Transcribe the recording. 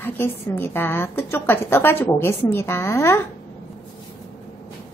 하겠습니다. 끝쪽까지 떠가지고 오겠습니다.